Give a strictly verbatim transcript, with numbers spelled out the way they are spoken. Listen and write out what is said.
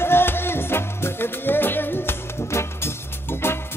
Is, wherever is.